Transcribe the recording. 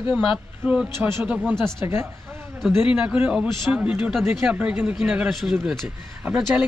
মাত্র 650 টাকায়। তো দেরি না করে অবশ্যই ভিডিওটা দেখে আপনারা কিন্তু কেনাকাটার সুযোগ রয়েছে। আপনারা চাইলে।